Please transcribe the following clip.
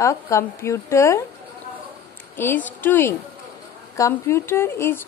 A computer is doing. Computer is